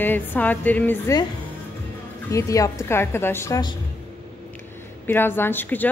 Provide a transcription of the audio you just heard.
Saatlerimizi 7 yaptık arkadaşlar. Birazdan çıkacağız.